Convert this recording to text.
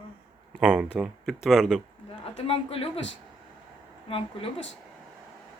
О, да, підтвердив. Да. А ти мамку любиш? Мамку любиш?